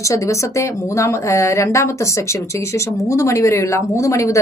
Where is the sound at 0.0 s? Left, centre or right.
Left.